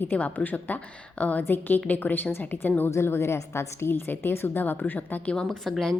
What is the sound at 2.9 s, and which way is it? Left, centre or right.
A woman's voice, left.